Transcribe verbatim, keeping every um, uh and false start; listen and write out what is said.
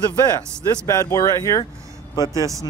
The vest, this bad boy right here, but this